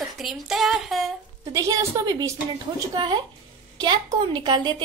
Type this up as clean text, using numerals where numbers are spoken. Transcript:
तो क्रीम तैयार है। तो देखिए दोस्तों, अभी 20 मिनट हो चुका है। कैप को हम निकाल देते।